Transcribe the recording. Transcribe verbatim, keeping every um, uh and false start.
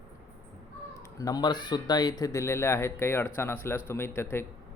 नंबरसुद्धा इथे दिलेले आहेत. काही अडचण असल्यास तुम्ही तेथे.